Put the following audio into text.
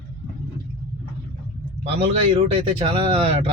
మామూలుగా ఈ రూట్ అయితే చాలా.